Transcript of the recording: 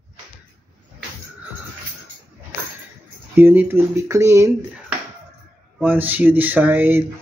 Unit will be cleaned once you decide.